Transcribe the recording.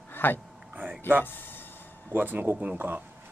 はい。はい、が5月の9日。